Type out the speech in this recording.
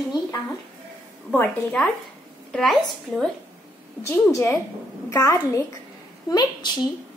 You need are bottle gourd, rice flour, ginger, garlic, mirchi,